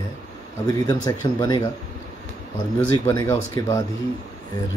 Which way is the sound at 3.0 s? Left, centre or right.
Centre.